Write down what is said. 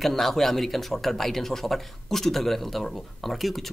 না হয়ে আমেরিকান সরকার, বাইডেন সহ সবার কুষ্টি উদ্ধার করে ফেলতে পারবো। আমার কেউ কিছু।